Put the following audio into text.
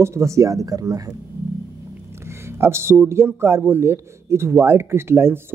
दोस्त बस याद करना है। अब sodium carbonate is white crystalline।